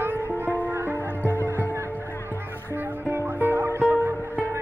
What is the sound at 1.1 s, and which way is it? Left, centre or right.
Music, left.